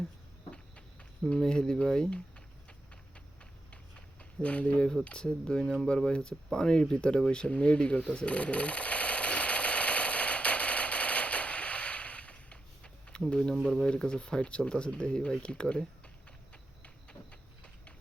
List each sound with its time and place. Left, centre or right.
0.5 s a sound: left
4.4 s speech: left
8.1 s a sound: left
13.5 s speech: centre
13.8 s speech: left
16.5 s clip-clop: left